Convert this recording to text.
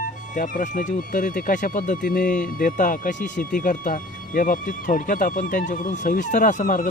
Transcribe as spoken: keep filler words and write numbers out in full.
त्या प्रश्नाची उत्तरे ते कशा पद्धतीने देता, कशी शेती करता, या बाबतीत थोडक्यात आपण त्यांच्याकडून सविस्तर असं मार्ग.